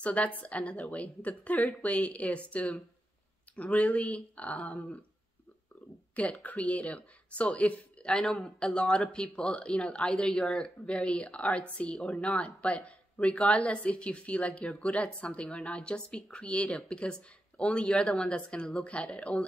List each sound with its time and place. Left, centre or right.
0.0 s speech: left
6.1 s speech: left